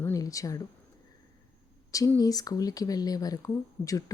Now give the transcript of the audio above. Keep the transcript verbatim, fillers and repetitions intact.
నిలిచాడు. చిన్ని స్కూలుకి వెళ్ళే వరకు జుట్టు.